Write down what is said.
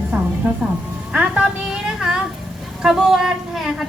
สองทดสอบตอนนี้นะคะ ขบวนแห่ขัน